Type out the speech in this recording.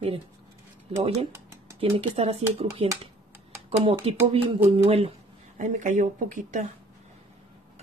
Miren, ¿lo oyen? Tiene que estar así de crujiente, como tipo bimbuñuelo. Ay, me cayó poquita.